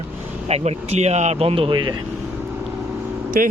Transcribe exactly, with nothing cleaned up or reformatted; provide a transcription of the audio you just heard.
একবার ক্লিয়ার বন্ধ হয়ে যায়। তো।